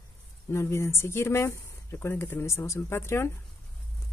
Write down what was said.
No olviden seguirme. Recuerden que también estamos en Patreon.